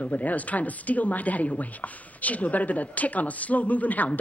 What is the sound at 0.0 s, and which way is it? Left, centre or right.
Speech, left.